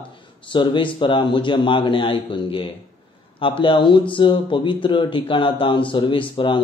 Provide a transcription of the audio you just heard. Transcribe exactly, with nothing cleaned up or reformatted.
सर्वेस्परा, म्हजें मागणें आयकून घे. आपल्या उंच पवित्र ठिकाणांतावन सर्वेस्परान.